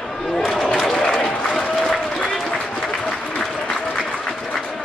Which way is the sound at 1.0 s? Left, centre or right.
Centre.